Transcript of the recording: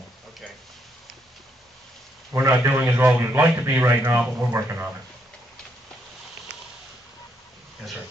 Okay. We're not doing as well as we would like to be right now, but we're working on it. Yes, sir.